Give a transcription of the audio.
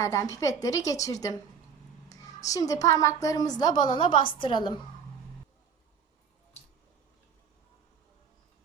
Pipetleri geçirdim. Şimdi parmaklarımızla balona bastıralım.